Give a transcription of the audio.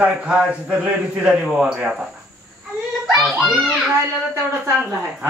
काय खायची तर लय भीती झाली बाबा आता. येऊन राहिलेलं तेवढं चांगलं आहे.